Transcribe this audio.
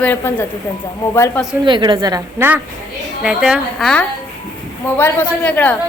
वेळ पण जातो त्यांचा मोबाईलपासून वेगळं जरा ना, नाही तर हा मोबाईलपासून वेगळं.